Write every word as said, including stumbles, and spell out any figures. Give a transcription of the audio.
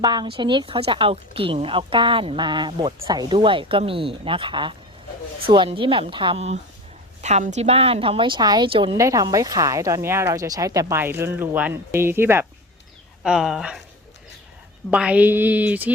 บางชนิดเขาจะเอากิ่งเอาก้านมาบดใส่ด้วยก็มีนะคะ ส่วนที่แหม่มทำ ทำที่บ้านทำไว้ใช้จนได้ทำไว้ขายตอนนี้เราจะใช้แต่ใบล้วนๆที่แบบ เอ่อ ใบ ที่